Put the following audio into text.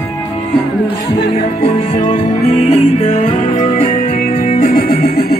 Lub siab puas zoo li ntawd.